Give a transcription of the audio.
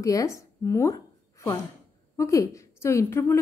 Gas more far. Okay, so intermolecular.